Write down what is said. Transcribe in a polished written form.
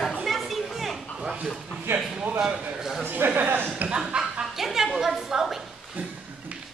Messy thing. Yeah, roll out of there. Get that blood flowing.